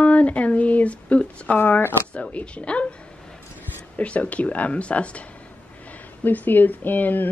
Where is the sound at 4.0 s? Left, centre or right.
Left.